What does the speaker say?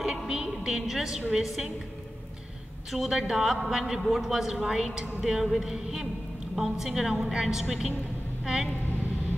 It be dangerous racing through the dark when Ribbot was right there with him, bouncing around and squeaking and